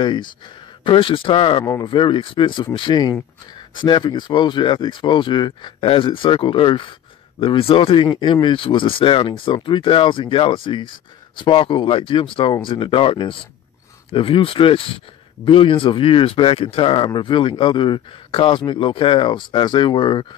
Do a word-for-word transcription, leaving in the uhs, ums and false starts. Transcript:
Days. Precious time on a very expensive machine, snapping exposure after exposure as it circled Earth. The resulting image was astounding. Some three thousand galaxies sparkled like gemstones in the darkness. The view stretched billions of years back in time, revealing other cosmic locales as they were.